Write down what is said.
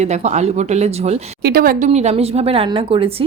দেখো আলু পটলের ঝোল, এটাও একদম নিরামিষভাবে রান্না করেছি।